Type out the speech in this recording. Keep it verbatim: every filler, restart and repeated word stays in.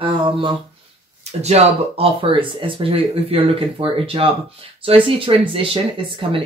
um, job offers, especially if you're looking for a job. So I see transition is coming.